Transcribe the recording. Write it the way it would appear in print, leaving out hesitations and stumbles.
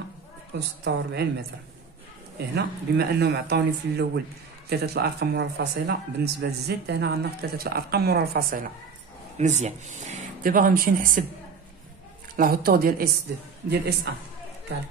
146 متر. هنا بما انهم عطاوني في الأول ثلاثة الأرقام مورا الفاصلة، بالنسبة لل Z هنا غناخذ ثلاثة الأرقام مورا الفاصلة. مزيان. دابا غنمشي نحسب la hauteur ديال S 2 ديال S 1.